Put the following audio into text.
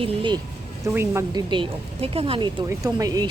Tuwing magdi-day off. Teka nga nito, ito may.